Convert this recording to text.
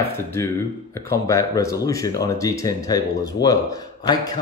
Have to do a combat resolution on a D10 table as well. I